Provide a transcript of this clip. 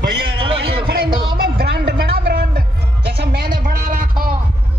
भैया अपने गांव में ब्रांड बना ब्रांड, जैसे मैंने बना रखो।